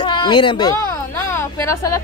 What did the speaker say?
Miren, ve. No, no, pero solo.